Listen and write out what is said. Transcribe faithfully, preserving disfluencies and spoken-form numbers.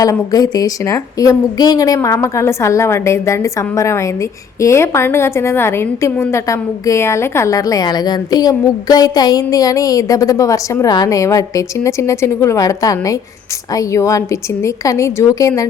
అలా ముగ్గు అయితే వేసిన. ఇక ముగ్గు వేయగానే మా అమ్మ కళ్ళు చల్లబడ్డాయి, దండి సంబరం అయింది. ఏ పండుగ వచ్చినా సరే ఇంటి ముందట ముగ్గు వేయాలి, కలర్లు వేయాలి అంతే. ఇక ముగ్గు అయితే అయింది కానీ దెబ్బ దెబ్బ వర్షం రానే పట్టే చిన్న చిన్న చినుకులు పడతా అన్నాయి. అయ్యో అనిపించింది. కానీ జోక్ ఏంటంటే.